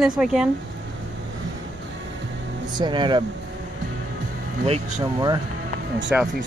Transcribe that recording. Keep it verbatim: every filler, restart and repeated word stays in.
This weekend? Sitting at a lake somewhere in southeast.